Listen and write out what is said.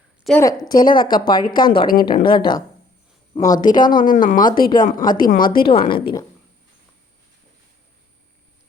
ചിലതൊക്കെ പഴുക്കാൻ തുടങ്ങിയിട്ടുണ്ട് കേട്ടോ. മധുരം എന്ന് പറഞ്ഞാൽ മധുരം, അതിമധുരമാണ് ഇതിന്.